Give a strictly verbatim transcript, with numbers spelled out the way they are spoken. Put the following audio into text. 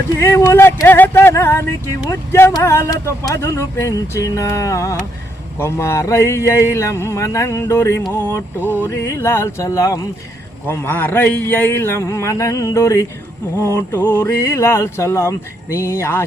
జీవుల కేతనానికి ఉద్యమాలతో పదును పెంచిన కొమారయ్యైలమ్మ నండూరి మోటూరి లాల్ సలాం, కొమారయ్యైలమ్మ నండూరి మోటూరి లాల్ సలాం. నీ.